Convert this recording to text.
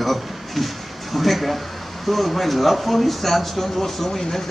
तो my love for his sandstones was so immense.